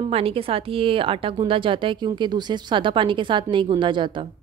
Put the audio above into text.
पानी के साथ ही ये आटा गूंदा जाता है क्योंकि दूसरे सादा पानी के साथ नहीं गूंदा जाता।